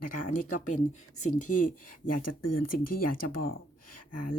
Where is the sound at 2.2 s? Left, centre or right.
Left.